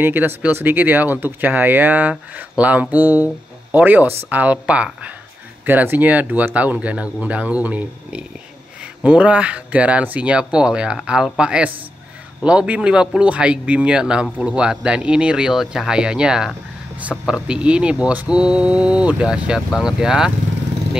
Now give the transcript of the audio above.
Ini kita spill sedikit ya untuk cahaya lampu Orios Alpha. Garansinya 2 tahun, gak nanggung-nanggung nih. Nih. Murah, garansinya pol ya. Alpha S. Low beam 50, high beamnya 60 watt. Dan ini real cahayanya seperti ini bosku, dahsyat banget ya.